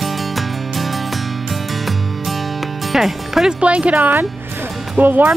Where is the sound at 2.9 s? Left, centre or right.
Centre.